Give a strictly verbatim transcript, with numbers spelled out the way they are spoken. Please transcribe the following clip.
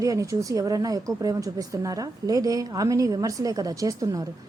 చూసి ఎవరైనా ఎక్కువ ప్రేమ చూపిస్తున్నారా? లేదే, ఆమెని విమర్శలే కదా చేస్తున్నారు.